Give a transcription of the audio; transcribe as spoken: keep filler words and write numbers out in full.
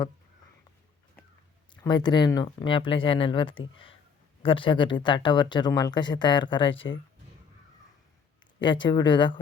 मैत्रिणींनो, मी आपल्या चॅनलवरती घरच्या घरी ताटावरचे रुमाल कसे तयार करायचे याचे व्हिडिओ दाखव.